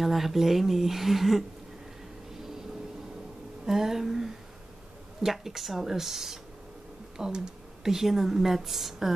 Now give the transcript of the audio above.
Heel erg blij mee. Ja, ik zal eens al beginnen met